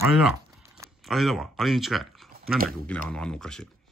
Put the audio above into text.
あれだ。あれだわ。あれに近い。なんだっけ、沖縄のあのお菓子。